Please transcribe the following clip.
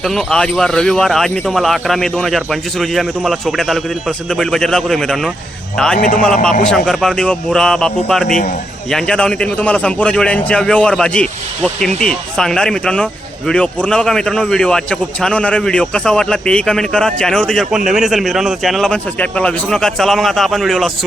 मित्रांनो, आज वार रविवार. आज मी तुम्हाला 11 मे 2025 रोजी मी तुम्हाला चोपड्या तालुक्यातील प्रसिद्ध बैल बाजार दाखवतोय मित्रांनो. आज मी तुम्हाला बापू शंकर पारधी व बुरा बापू पारधी यांच्या दावणीतील मी तुम्हाला संपूर्ण जोड्यांच्या व्यवहार, बाजी व किमती सांगणार आहे मित्रांनो. व्हिडिओ पूर्ण बघा मित्रांनो. व्हिडिओ आजच्या खूप छान होणार आहे. व्हिडिओ कसा वाटला तेही कमेंट करा. चॅनलवरती जर कोण नवीन असेल मित्रांनो, तर चॅनलला पण सबस्क्राईब करायला विसरू नका. चला मग, आता आपण व्हिडिओला.